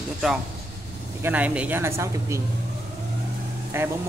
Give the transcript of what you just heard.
Nó tròn. Thì cái này em để giá là 60.000. E41.